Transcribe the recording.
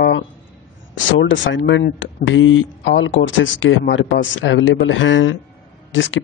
Solved assignment भी all courses के हमारे पास अवेलेबल हैं, जिसकी।